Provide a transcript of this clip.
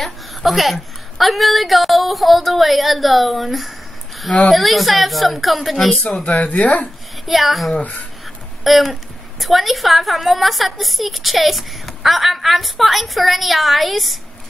Okay, I'm gonna go all the way alone. No, At least I have some company. I'm so dead, yeah? Yeah. 25, I'm almost at the Seek Chase. I'm spotting for any eyes.